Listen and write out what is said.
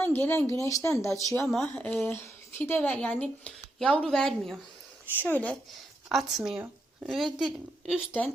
Gelen güneşten de açıyor ama fide yani yavru vermiyor. Şöyle atmıyor ve üstten.